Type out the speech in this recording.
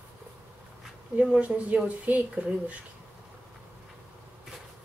Или можно сделать фей крылышки.